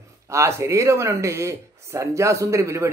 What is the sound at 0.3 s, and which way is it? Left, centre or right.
Speech, right.